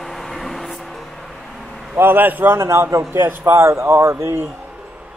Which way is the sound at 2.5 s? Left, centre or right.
Right.